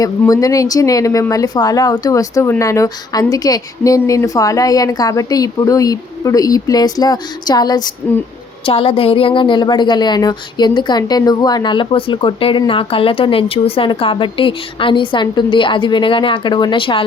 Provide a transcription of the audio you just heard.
ముందు నుంచి నేను మిమ్మల్ని ఫాలో అవుతూ వస్తూ ఉన్నాను. అందుకే నేను నిన్ను ఫాలో అయ్యాను కాబట్టి ఇప్పుడు ఇప్పుడు ఈ ప్లేస్లో చాలా చాలా ధైర్యంగా నిలబడగలిగాను. ఎందుకంటే నువ్వు ఆ నల్లపూసలు కొట్టేయడం నా కళ్ళతో నేను చూశాను కాబట్టి అనేసి అంటుంది. అది వినగానే అక్కడ ఉన్న.